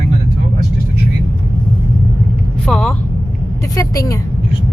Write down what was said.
Thing on the top, that's just a train. For different thing อ่ะ Just.